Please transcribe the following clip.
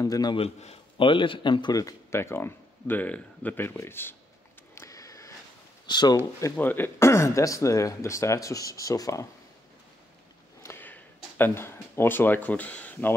And then I will oil it and put it back on the bedways. So that's the status so far. And also I could now.